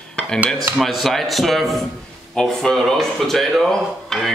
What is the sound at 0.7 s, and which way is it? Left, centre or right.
A man's voice, centre.